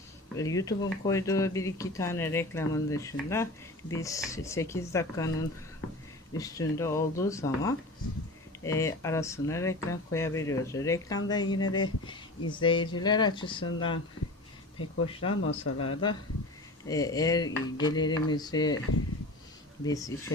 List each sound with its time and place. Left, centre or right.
0.3 s speech: centre
15.2 s speech: left
16.9 s speech: centre
19.8 s speech: centre